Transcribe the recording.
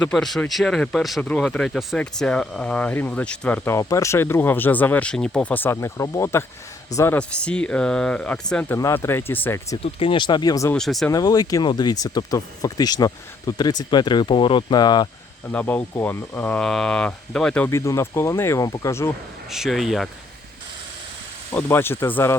До першої черги, перша, друга, третя секція Грінвуда четвертого. Перша і друга вже завершені по фасадних роботах. Зараз всі акценти на третій секції. Тут, звісно, об'єм залишився невеликий, ну дивіться, тобто фактично тут 30 метрів і поворот на балкон. Давайте обійду навколо неї, вам покажу, що і як. От бачите, зараз.